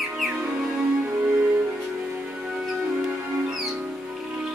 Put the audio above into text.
(no speech)